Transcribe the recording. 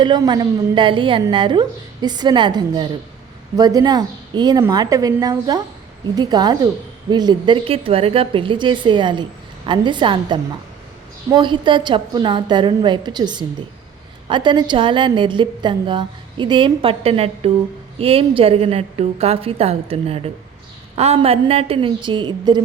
లో మనం ఉండాలి అన్నారు విశ్వనాథం గారు. వదిన, ఈయన మాట విన్నావుగా, ఇది కాదు, వీళ్ళిద్దరికీ త్వరగా పెళ్లి చేసేయాలి అంది శాంతమ్మ. మోహిత చప్పున తరుణ్ వైపు చూసింది. అతను చాలా నిర్లిప్తంగా ఇదేం పట్టనట్టు ఏం జరగనట్టు కాఫీ తాగుతున్నాడు. ఆ మర్నాటి నుంచి ఇద్దరి.